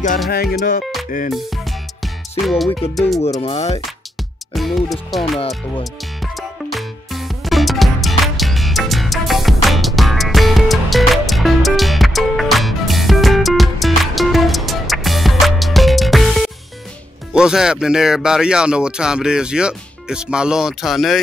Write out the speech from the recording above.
Got hanging up and see what we could do with them, all right? And move this corner out the way. What's happening, everybody? Y'all know what time it is. Yep, it's Milo and Tynae.